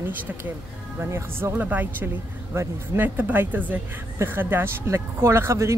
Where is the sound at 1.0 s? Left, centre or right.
Right.